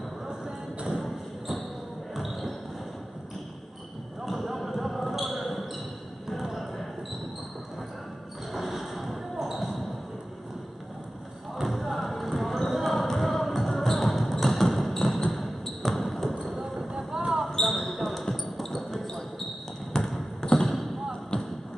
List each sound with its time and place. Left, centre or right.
2.1 s basketball bounce: centre
4.2 s basketball bounce: centre
8.5 s basketball bounce: centre
11.5 s basketball bounce: centre
16.9 s a sound: right
17.6 s basketball bounce: centre
21.3 s a sound: left